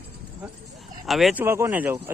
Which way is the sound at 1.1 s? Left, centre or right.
Centre.